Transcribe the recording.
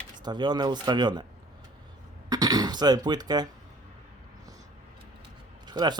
Ustawione, ustawione. Sobie płytkę. Szkoda, że